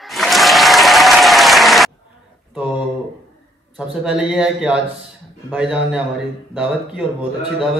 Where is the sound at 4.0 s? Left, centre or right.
Centre.